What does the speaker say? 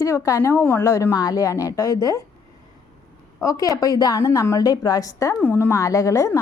ഇച്ചിരി കനവുമുള്ള ഒരു മാലയാണ് കേട്ടോ ഇത്. ഓക്കെ, അപ്പോൾ ഇതാണ് നമ്മളുടെ ഇപ്രാവശ്യത്തെ 3 മാലകൾ.